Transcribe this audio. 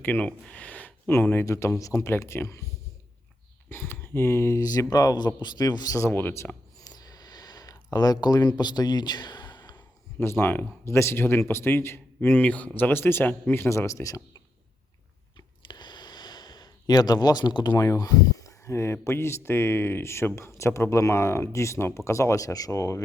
Кинув. Ну, вони йдуть там в комплекті. І зібрав, запустив, все заводиться. Але коли він постоїть, не знаю, з 10 годин постоїть, він міг завестися, міг не завестися. Я дав власнику, думаю, поїсти, щоб ця проблема дійсно показалася, що.